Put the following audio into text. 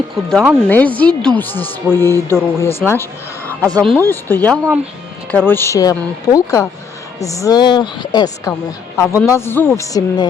Нікуди не зійду зі своєї дороги, знаєш. А за мною стояла, коротше, полка з есками, а вона зовсім не.